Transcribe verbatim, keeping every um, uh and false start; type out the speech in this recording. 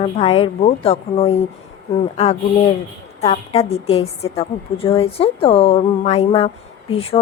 ভাইয়ের বউ তখন ওই আগুনের তাপটা দিতে এসছে, তখন পুজো হয়েছে। তো মাইমা ভীষণ।